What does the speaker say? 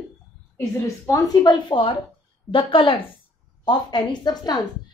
Is responsible for the colors of any substance.